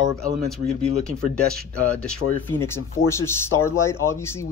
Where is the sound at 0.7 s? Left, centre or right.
Left.